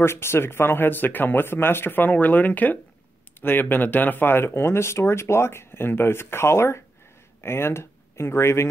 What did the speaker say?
Specific funnel heads that come with the Masterfunnel reloading kit. They have been identified on this storage block in both color and engraving